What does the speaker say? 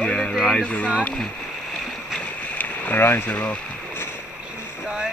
Yeah, her eyes are open. Her eyes are open. She's dying.